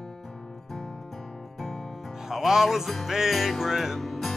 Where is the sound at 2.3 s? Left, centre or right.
Centre.